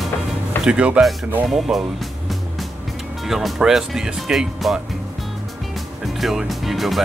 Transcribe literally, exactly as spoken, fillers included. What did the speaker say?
To go back to normal mode, you're gonna press the escape button until you go back.